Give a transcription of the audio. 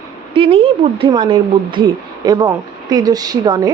তিনিই বুদ্ধিমানের বুদ্ধি এবং তেজস্বীগণের।